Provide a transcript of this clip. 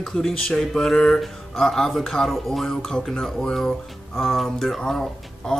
Including shea butter, avocado oil, coconut oil. They're all